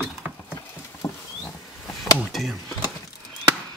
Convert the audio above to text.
Oh, damn.